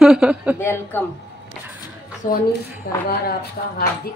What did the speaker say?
Welcome Soni परिवार, आपका हार्दिक।